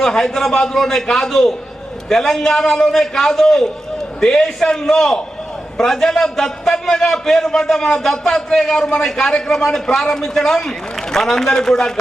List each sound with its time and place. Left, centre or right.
0.0 s a man's voice: centre